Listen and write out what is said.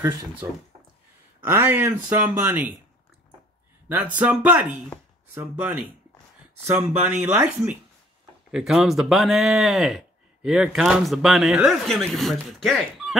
Christian, so I am somebunny. Not somebody, some bunny. Some bunny likes me. Here comes the bunny. Here comes the bunny. Now this gimmick is with K.